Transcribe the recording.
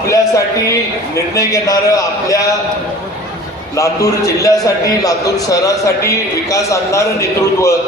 आपल्यासाठी निर्णय घेणारं, आपल्या लातूर जिल्ह्यासाठी, लातूर शहरासाठी विकास आणणारं नेतृत्व.